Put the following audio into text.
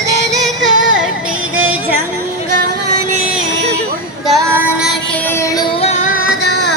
ಕಟ್ಟಿದೆ ಜಂಗಮನೆ ದಾನ ಕೇಳುವಾದ.